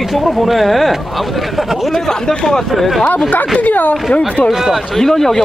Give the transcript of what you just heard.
이쪽으로 보내. 원래도 안 될 것 같아. 아, 뭐 깍두기야. 여기부터, 여기부터. 인원이 여기.